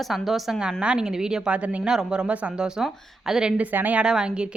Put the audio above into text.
சந்தோஷங்க அண்ணா. நீங்கள் இந்த வீடியோ பார்த்துருந்தீங்கன்னா ரொம்ப ரொம்ப சந்தோஷம். அது 2 செனையாடாக வாங்கியிருக்கேன்.